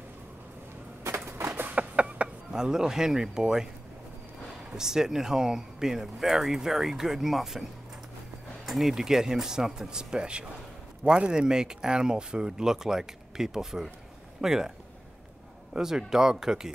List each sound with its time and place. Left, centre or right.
1.2 s a sound: right
1.8 s a sound: right
2.5 s speech: centre
4.7 s speech: centre
8.6 s speech: centre
15.7 s speech: centre